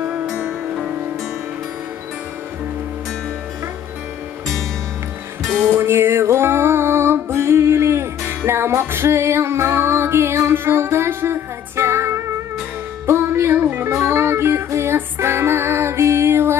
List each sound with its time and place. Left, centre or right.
0.1 s music: centre
5.8 s music: right